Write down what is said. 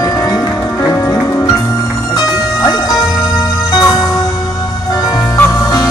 Thank you, thank you, thank you. Ay!